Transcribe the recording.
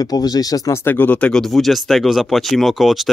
Powyżej 16 do tego 20 zapłacimy około